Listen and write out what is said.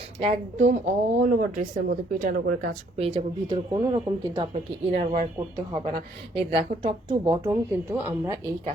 একদম all over ড্রেসের মধ্যে পেটানো করে কাজ পেয়ে যাবো। ভিতরে কোনো রকম কিন্তু আপনাকে ইনার ওয়ার্ক করতে হবে না। এই দেখো, top to bottom কিন্তু আমরা এই কাজ।